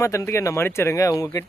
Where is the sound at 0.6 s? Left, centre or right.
Left.